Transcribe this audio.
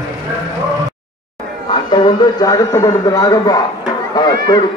అంత ఉంది, జాగ్రత్త పడింది నాగమ్మ. కోడి.